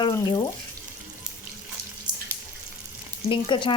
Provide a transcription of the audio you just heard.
तळून घेऊ. डिंक छान.